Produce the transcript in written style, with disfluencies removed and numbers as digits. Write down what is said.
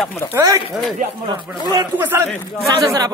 Sir, sir, sir.